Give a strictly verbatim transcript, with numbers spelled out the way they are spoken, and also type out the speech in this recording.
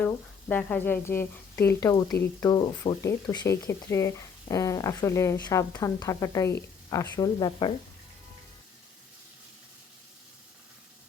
দেখা যায় যে তেলটা অতিরিক্ত ফোটে, তো সেই ক্ষেত্রে আসলে সাবধান থাকাটাই আসল ব্যাপার।